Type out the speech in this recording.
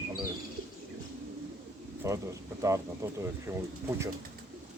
Ale to jest petarda, to jak się mówi, pucior.